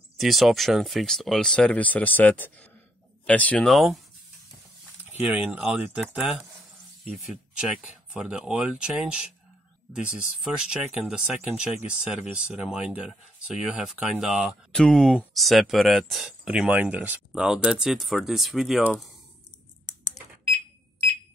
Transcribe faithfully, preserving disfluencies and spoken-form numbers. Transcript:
This option fixed oil service reset. As you know, here in Audi T T, if you check for the oil change, this is first check and the second check is service reminder. So you have kinda two separate reminders. Now that's it for this video.